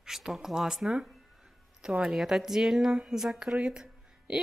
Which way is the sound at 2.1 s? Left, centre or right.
Centre.